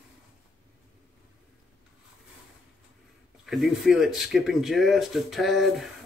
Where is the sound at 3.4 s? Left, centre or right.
Centre.